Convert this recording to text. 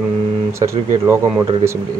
Certificate locomotor disability.